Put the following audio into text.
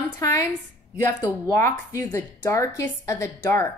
Sometimes you have to walk through the darkest of the dark.